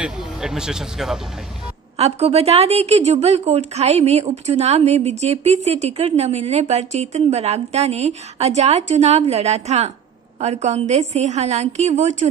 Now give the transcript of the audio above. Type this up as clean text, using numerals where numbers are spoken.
Administration के साथ उठाएंगे। आपको बता दें कि जुब्बल कोटखाई में उपचुनाव में बीजेपी से टिकट न मिलने पर चेतन बरागटा ने आजाद चुनाव लड़ा था और कांग्रेस से हालांकि वो।